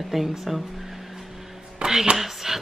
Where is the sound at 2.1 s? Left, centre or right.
Centre.